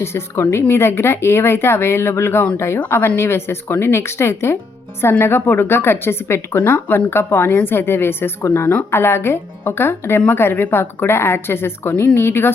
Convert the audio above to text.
చేసేసుకోండి. మీ దగ్గర ఏవైతే అవైలబుల్గా ఉంటాయో అవన్నీ వేసేసుకోండి. నెక్స్ట్ అయితే సన్నగా పొడుగ్గా కట్ చేసి పెట్టుకున్న 1 కప్ ఆనియన్స్ అయితే వేసేసుకున్నాను. అలాగే ఒక రెమ్మ కరివేపాకు కూడా యాడ్ చేసేసుకొని నీట్గా.